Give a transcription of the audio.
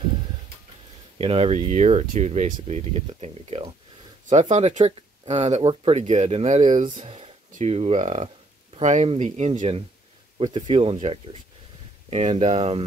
You know, every year or two basically to get the thing to go. So I found a trick that worked pretty good, and that is to prime the engine with the fuel injectors. And